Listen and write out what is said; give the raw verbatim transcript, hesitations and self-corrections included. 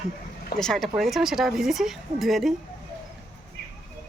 যে শাড়িটা পরে গেছিলাম সেটা ভিজেছি, ধুয়ে দিই।